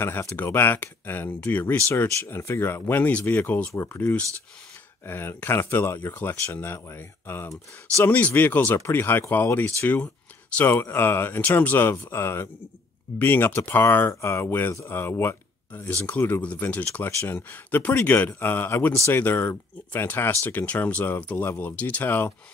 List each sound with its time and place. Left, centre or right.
0.4 s speech: left
8.0 s speech: centre